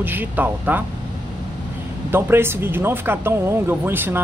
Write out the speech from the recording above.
Digital, tá? Então, para esse vídeo não ficar tão longo, eu vou ensinar